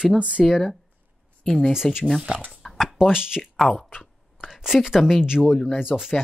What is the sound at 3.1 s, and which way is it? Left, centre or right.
Speech, centre.